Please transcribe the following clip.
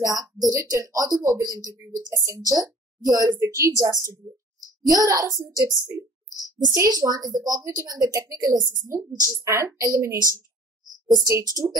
Crack the written or the verbal interview with Accenture, here is the key just to do it. Here are a few tips for you. The stage 1 is the cognitive and the technical assessment, which is an elimination round. The stage 2